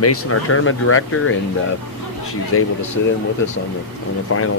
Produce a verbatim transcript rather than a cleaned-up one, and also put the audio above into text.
Mason, our tournament director, and uh, she was able to sit in with us on the on the final.